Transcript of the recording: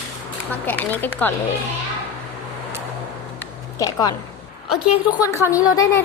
มาแกะอันนี้กันก่อนเลย แกะก่อน โอเค ทุกคนคราวนี้เราได้ใน